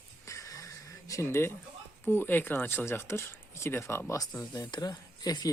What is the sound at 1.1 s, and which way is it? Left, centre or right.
Speech, left.